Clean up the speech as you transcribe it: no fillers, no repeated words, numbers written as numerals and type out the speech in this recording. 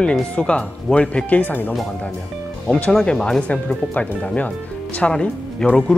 샘플링 수가 월 100개 이상이 넘어간다면, 엄청나게 많은 샘플을 볶아야 된다면 차라리 여러 그룹.